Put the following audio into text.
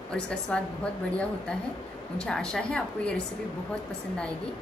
और इसका स्वाद बहुत बढ़िया होता है। मुझे आशा है आपको ये रेसिपी बहुत पसंद आएगी।